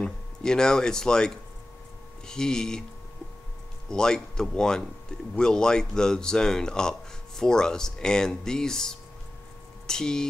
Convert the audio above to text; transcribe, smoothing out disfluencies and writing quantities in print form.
You know, it's like he light the one will light the zone up for us, and these T.